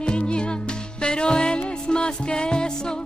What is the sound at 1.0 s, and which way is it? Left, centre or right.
Music, left.